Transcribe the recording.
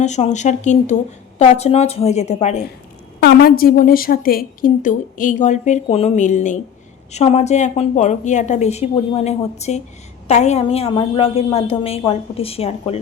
সংসার কিন্তু তছনছ হয়ে যেতে পারে। আমার জীবনের সাথে কিন্তু এই গল্পের কোনো মিল নেই। সমাজে এখন পরকীয়াটা বেশি পরিমাণে হচ্ছে, তাই আমি আমার ব্লগের মাধ্যমে এই গল্পটি শেয়ার করলাম।